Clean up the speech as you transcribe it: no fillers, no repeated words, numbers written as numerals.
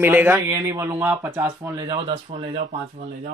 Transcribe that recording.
मिलेगा। मैं ये नहीं बोलूंगा आप 50 फोन ले जाओ, 10 फोन ले जाओ, 5 फोन ले जाओ।